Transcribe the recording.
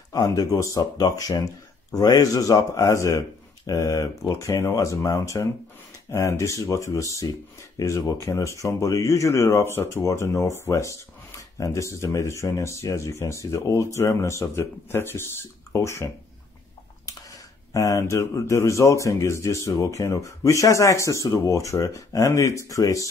Undergoes subduction, raises up as a volcano, as a mountain, and this is what you will see. Here's a volcano Stromboli. Usually erupts are toward the northwest, and this is the Mediterranean Sea. As you can see, the old remnants of the Tethys Ocean. And the resulting is this volcano, which has access to the water, and it creates